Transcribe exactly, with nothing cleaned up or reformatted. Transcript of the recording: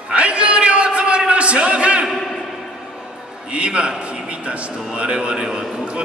会場にお集まりの諸君、今君たちと我々はここ。